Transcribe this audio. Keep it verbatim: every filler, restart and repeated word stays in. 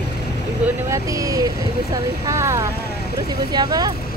Ibu Uniwati, Ibu Salihah. Terus Ibu siapa?